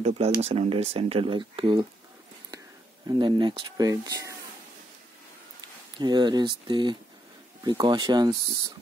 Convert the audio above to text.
Cytoplasm surrounded central vacuole. And then next page, here is the precautions.